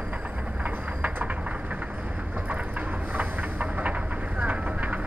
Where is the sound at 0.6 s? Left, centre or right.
Right.